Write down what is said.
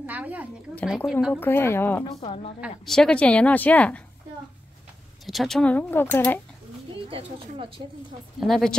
Cho nó có trong có cơ rồi. Xe cái chuyện nó xe. Cho nó đúng có cơ đấy. Nó bị.